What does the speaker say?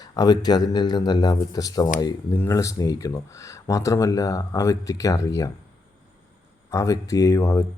ആ വ്യക്തി അതിൽ നിന്നെല്ലാം വ്യത്യസ്തമായി നിങ്ങളെ സ്നേഹിക്കുന്നു. മാത്രമല്ല, ആ വ്യക്തിക്ക് അറിയാം ആ വ്യക്തിയെയും ആ.